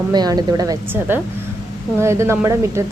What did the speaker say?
അമ്മയാണ് ഇതിവിടെ വെച്ചത്. ഇത് നമ്മുടെ മുറ്റത്ത്.